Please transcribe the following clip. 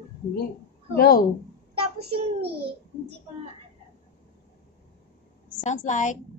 Go. Tapos yung ni, hindi ko maano. Sounds like?